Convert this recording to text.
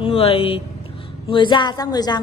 Người già ra người già.